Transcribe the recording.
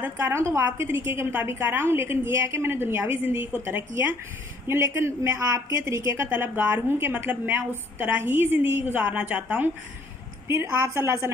कर रहा हूँ तो वो आपके तरीके के मुताबिक कर रहा हूँ, लेकिन ये है कि मैंने दुनियावी ज़िंदगी को तर्क किया, लेकिन मैं आपके तरीके का तलबगार हूँ कि मतलब मैं उस तरह ही ज़िंदगी गुजारना चाहता हूँ। फिर आप सल्लल्लाहु अलैहि वसल्लम।